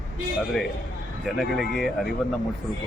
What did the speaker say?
ಆದರೆ ಜನಗಳಿಗೆ ಅರಿವನ್ನು ಮೂಡಿಸಲು.